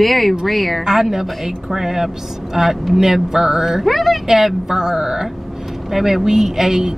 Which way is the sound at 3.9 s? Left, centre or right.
Centre.